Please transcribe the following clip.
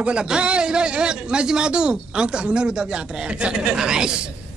ꯍꯧꯒꯠꯂꯕꯗꯤ? ꯑꯩ, ꯏꯕꯥꯏ, ꯃꯥꯏꯖꯤꯃꯥꯗꯨ ꯑꯃꯨꯛꯇ ꯎꯅꯔꯨꯗꯕ ꯌꯥꯗ꯭ꯔꯦ꯫ ꯑꯥꯏꯁ꯫